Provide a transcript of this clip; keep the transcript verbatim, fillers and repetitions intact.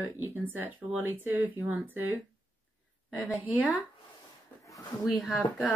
You can search for Wally too if you want to. Over here we have got